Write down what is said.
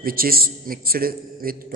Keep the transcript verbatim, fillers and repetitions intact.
Which is mixed with.